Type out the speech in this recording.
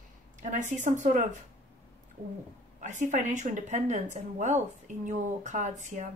And I see some sort of, I see financial independence and wealth in your cards here.